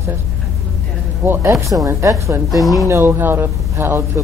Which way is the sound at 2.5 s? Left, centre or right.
Centre.